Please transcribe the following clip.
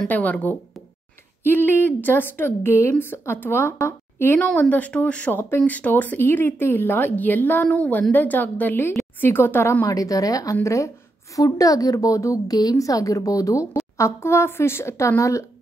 ಗಂಟೆವರೆಗೂ. ಇಲ್ಲಿ just games ಅಥವಾ ಏನೋ ಒಂದಷ್ಟು ಶಾಪಿಂಗ್ ಸ್ಟೋರ್ಸ್ ಈ ರೀತಿ ಇಲ್ಲ, ಎಲ್ಲಾನು ಒಂದೇ ಜಾಗದಲ್ಲಿ ಸಿಗೋ ಥರ ಮಾಡಿದ್ದಾರೆ. ಅಂದರೆ ಫುಡ್ ಆಗಿರ್ಬೋದು, ಗೇಮ್ಸ್ ಆಗಿರ್ಬೋದು, aqua fish tunnel.